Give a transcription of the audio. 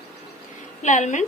लाल मिर्च।